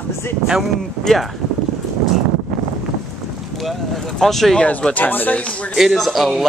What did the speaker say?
And yeah. I'll show you guys what time it is. It is